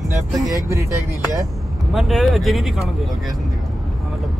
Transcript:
हमने अब तक एक भी रिटेक नहीं लिया है। मन जिनी दिखाना दे लोकेशन दिखा। हाँ, मतलब।